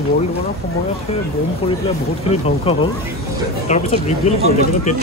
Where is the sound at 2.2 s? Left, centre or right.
Centre.